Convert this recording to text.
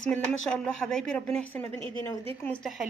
بسم الله ما شاء الله حبايبي، ربنا يحسن ما بين ايدينا وايديكم ويفتح.